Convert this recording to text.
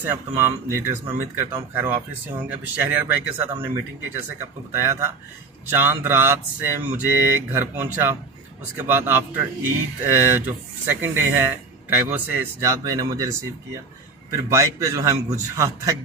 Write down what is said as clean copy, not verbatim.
आप तमाम लीडर्स, मैं उम्मीद करता हूँ खैर ऑफिस से होंगे। अभी शहरियार भाई के साथ हमने मीटिंग की, जैसे कि आपको बताया था। चांद रात से मुझे घर पहुंचा, उसके बाद आफ्टर ईद जो सेकंड डे है, ड्राइवर से सजाद भाई ने मुझे रिसीव किया। फिर बाइक पे जो है हम गुजरात तक।